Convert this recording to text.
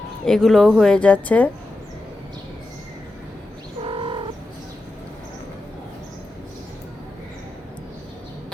এগুলোও হয়ে যাচ্ছে।